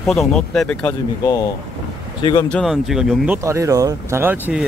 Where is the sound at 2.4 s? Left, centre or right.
Centre.